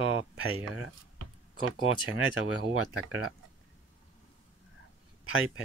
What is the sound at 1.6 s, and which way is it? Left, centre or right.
Speech, left.